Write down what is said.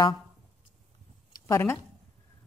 பாருங்க.